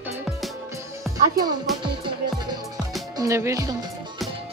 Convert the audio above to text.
Аз имам после. Не виждам.